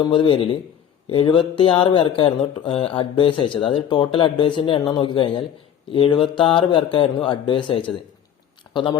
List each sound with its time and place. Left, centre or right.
0.0 s speech: centre